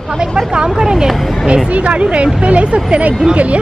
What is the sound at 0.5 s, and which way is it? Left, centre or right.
Speech, right.